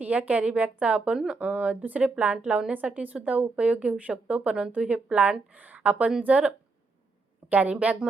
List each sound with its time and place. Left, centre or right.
0.0 s a woman's voice: right
2.8 s speech: right
7.5 s speech: right